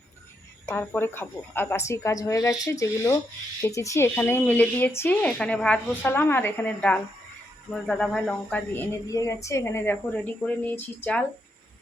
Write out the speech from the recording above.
তারপরে খাবো। আর বাসি কাজ হয়ে গেছে, যেগুলো কেচেছি এখানে মেলে দিয়েছি। এখানে ভাত বসালাম আর এখানে ডাল। তোমার দাদাভাই লঙ্কা দিয়ে এনে দিয়ে গেছে। এখানে দেখো রেডি করে নিয়েছি চাল।